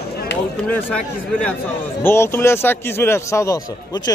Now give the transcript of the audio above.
6 million 800 bo'lyapti savdosi. Bu 6 million 800 bo'lyapti savdosi. Buchi?